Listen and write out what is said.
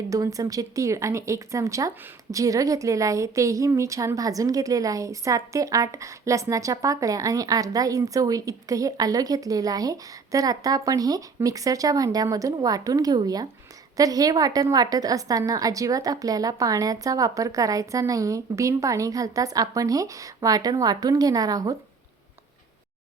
2 चमचे तीळ आणि 1 चमचा जिरं घेतलेलं आहे, तेही मी छान भाजून घेतलेलं आहे. 7 ते 8 लसणाच्या पाकळ्या आणि अर्धा इंच होईल इतकं हे आलं घेतलेलं आहे. तर आता आपण हे मिक्सरच्या भांड्यामधून वाटून घेऊया. तर हे वाटण वाटत असताना अजिबात आपल्याला पाण्याचा वापर करायचा नाही आहे. बिन पाणी घालताच आपण हे वाटण वाटून घेणार आहोत.